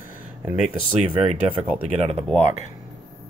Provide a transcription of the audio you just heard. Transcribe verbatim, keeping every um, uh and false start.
and make the sleeve very difficult to get out of the block.